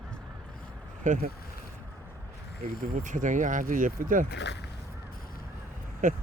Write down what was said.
애기들 뭐 표정이 아주 예쁘죠?